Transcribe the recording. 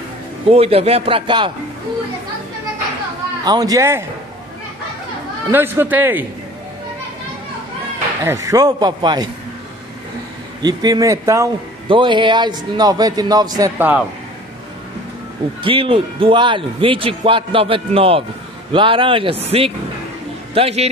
Cuida, venha pra cá. Aonde é? Não escutei. É show, papai. E pimentão, R$ 2,99. O quilo do alho, R$ 24,99. Laranja, 5. Tangerina.